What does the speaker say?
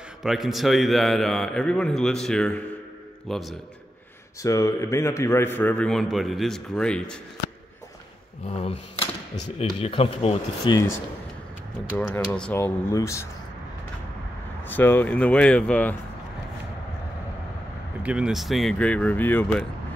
But I can tell you that everyone who lives here loves it. So it may not be right for everyone, but it is great. If you're comfortable with the keys, the door handle's all loose. So in the way of I've given this thing a great review, but